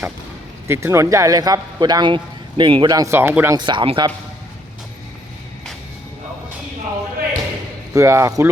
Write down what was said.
ครับ ติดถนนใหญ่เลยครับโกดัง1โกดัง2โกดัง3ครับ เพื่อคุณ